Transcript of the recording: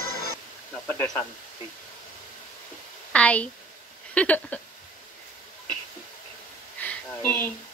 Kenapa Desanti? Hai. Hai.